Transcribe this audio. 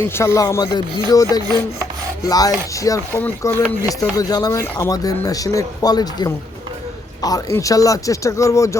ইনশাল্লাহ আমাদের ভিডিও দেখবেন, like share comment করবেন, বিস্তারিত জানাবেন আমাদের মেশিনের কোয়ালিটি কেমন। আর ইনশাল্লাহ চেষ্টা করব।